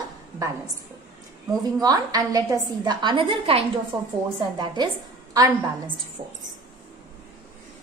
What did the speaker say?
Balanced force. Moving on, and let us see the another kind of a force, and that is unbalanced force.